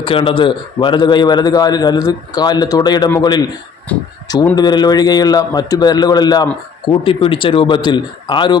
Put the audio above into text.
വെക്കേണ്ടത്. വലത് കൈ വലത് കാലിന്റെ തുടയുടെ മുകളിൽ ചൂണ്ടുവിരൽ ഒഴികെയുള്ള മറ്റു വിരലുകളെല്ലാം കൂട്ടിപ്പിടിച്ച രൂപത്തിൽ ആ.